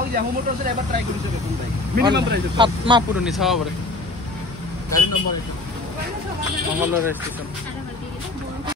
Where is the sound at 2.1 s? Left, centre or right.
Right.